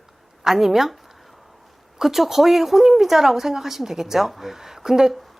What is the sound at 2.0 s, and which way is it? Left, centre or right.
A woman's voice, centre.